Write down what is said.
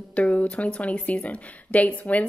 Through 2020 season. Dates Wednesday.